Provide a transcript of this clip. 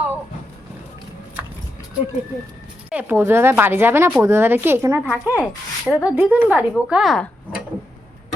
পদু দাদা বাড়ি যাবে না? পদু দাদা কি এখানে থাকে? এটা তো দিদুন বাড়ি বোকা।